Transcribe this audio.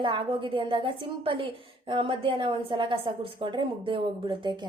ಆಗೋಗಿದೆ ಅಂದಾಗ ಸಿಂಪಲಿ ಮಧ್ಯಾಹ್ನ ಒಂದ್ಸಲ ಕಸ ಗುಡಿಸ್ಕೊಂಡ್ರೆ ಮುಗ್ದೇ ಹೋಗ್ಬಿಡುತ್ತೆ.